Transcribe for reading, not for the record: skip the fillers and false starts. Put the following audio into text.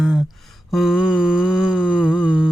ఓ.